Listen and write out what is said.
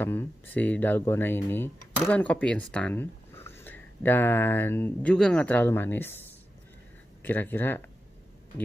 Si dalgona ini bukan kopi instan dan juga nggak terlalu manis. Kira-kira.